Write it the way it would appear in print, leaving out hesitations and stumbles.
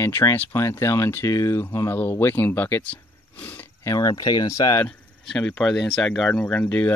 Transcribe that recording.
And transplant them into one of my little wicking buckets. And we're going to take it inside. It's going to be part of the inside garden. We're going to do